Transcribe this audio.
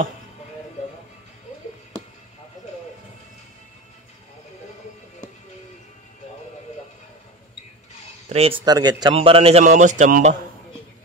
3 hits target. Chamba ra ni sa mga boss, chamba.